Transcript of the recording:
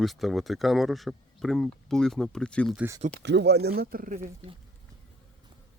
Виставити камеру, щоб приблизно прицілитись. Тут клювання на третю.